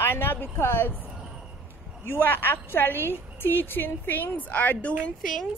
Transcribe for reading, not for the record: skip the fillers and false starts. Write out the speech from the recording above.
Honor because you are actually teaching things or doing things.